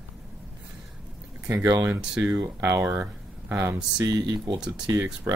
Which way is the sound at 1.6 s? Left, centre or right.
Right.